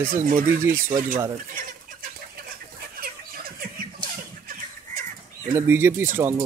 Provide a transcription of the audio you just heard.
This is Modi ji's Swachh Bharat in a BJP stronghold.